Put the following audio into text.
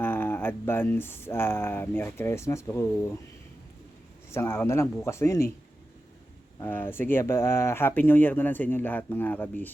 Advance Merry Christmas, pero isang araw na lang, bukas na yun eh. Sige, Happy New Year na lang sa inyo lahat, mga kabisyo.